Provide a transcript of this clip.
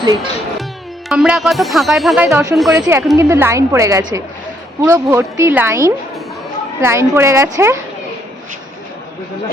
আমরা কত ফাঁকায় ফাঁকায় দর্শন করেছি, এখন কিন্তু লাইন পড়ে গেছে, পুরো ভর্তি লাইন, লাইন পড়ে গেছে।